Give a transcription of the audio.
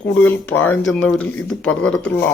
കൂടുതൽ പ്രായം ചെന്നവരിൽ ഇത് പലതരത്തിലുള്ള.